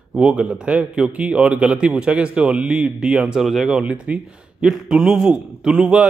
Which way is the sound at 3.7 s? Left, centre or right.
Centre.